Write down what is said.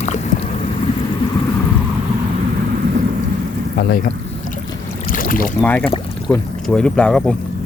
อะไรครับ ดอกไม้ครับทุกคนสวยหรือเปล่าครับผม